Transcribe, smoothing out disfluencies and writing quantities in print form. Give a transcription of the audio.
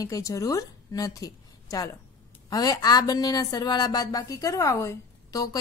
કંઈ જરૂર નથી. ચાલો, હવે આ બંનેના સરવાળા બાદબાકી કરવા હોય તો.